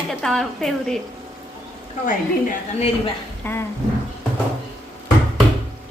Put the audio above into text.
કે તમારું ફેવરેટ. ખવાય ભીંડા તો નેરીવા. હા.